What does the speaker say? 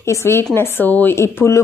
ఈ స్వీట్నెస్, ఈ పులుపు.